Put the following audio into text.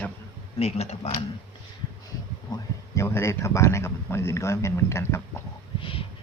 ครับเลขรัฐบาล โอ้ยอย่าว่าเลขรัฐบาลนะครับหวยอื่นก็ไม่แม่นเหมือนกันครับ